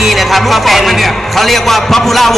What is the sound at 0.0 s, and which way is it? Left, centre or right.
A man's voice, centre.